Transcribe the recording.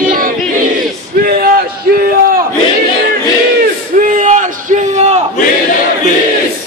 Peace. We are Shia. We need peace. We are Shia. We need peace.